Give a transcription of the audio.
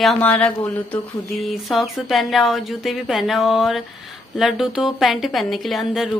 हमारा गोलू तो खुद ही सॉक्स पहन रहा और जूते भी पहन रहा और लड्डू तो पैंट पहनने के लिए अंदर।